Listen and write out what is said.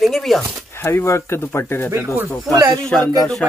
लेंगे भैया। Heavy work के दुपट्टे रहते हैं दोस्तों, बिल्कुल full heavy work के।